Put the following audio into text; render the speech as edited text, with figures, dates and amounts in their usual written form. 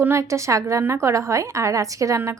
কোনো একটা শাক রান্না করা হয়। আর আজকে রান্না